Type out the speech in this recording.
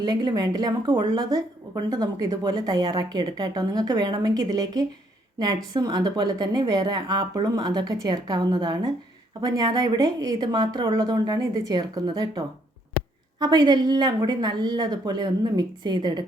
ഇല്ലെങ്കിലും വേണ്ടില്ല, നമുക്ക് ഉള്ളത് കൊണ്ട് നമുക്ക് ഇതുപോലെ തയ്യാറാക്കി എടുക്കാം കേട്ടോ. നിങ്ങൾക്ക് വേണമെങ്കിൽ ഇതിലേക്ക് നട്ട്സും അതുപോലെ തന്നെ വേറെ ആപ്പിളും അതൊക്കെ ചേർക്കാവുന്നതാണ്. അപ്പോൾ ഞാനതാ ഇവിടെ ഇത് മാത്രം ഉള്ളതുകൊണ്ടാണ് ഇത് ചേർക്കുന്നത് കേട്ടോ. അപ്പോൾ ഇതെല്ലാം കൂടി നല്ലതുപോലെ ഒന്ന് മിക്സ് ചെയ്തെടുക്കാം.